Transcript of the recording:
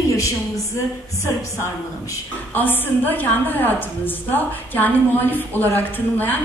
Yaşamımızı sarıp sarmalamış. Aslında kendi hayatımızda kendi muhalif olarak tanımlayan